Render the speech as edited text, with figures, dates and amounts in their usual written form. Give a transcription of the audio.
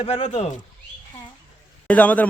পারবে তো? হ্যাঁ। এই যে আমাদের।